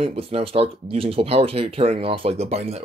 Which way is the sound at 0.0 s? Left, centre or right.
Right.